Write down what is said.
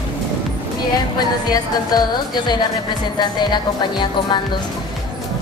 Bien, buenos días con todos. Yo soy la representante de la compañía Comandos.